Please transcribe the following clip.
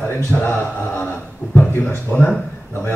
Farem serà compartir una estona. La meva